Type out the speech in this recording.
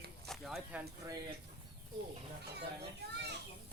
ย้ายแผ่นเพลท ได้ไหม?